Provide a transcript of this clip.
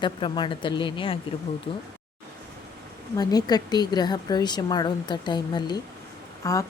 ಪ್ರಮಾಣದಲ್ಲೇ ಆಗಿರ್ಬೋದು. ಮನೆ ಕಟ್ಟಿ ಗೃಹ ಪ್ರವೇಶ ಮಾಡುವಂಥ ಟೈಮಲ್ಲಿ ಆ.